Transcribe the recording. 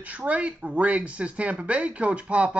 Detroit Riggs says Tampa Bay, Coach Pop.